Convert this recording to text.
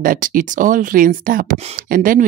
That it's all rinsed up. And then we